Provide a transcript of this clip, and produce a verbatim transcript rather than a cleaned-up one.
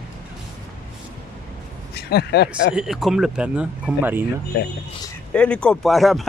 Comme Le Pen, comme Marine. Ele compara.